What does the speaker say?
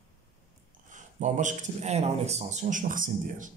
Donc باش نكتب n en extension شنو خصني ندير؟